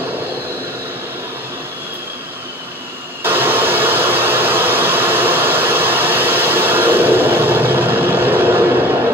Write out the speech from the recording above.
(no speech)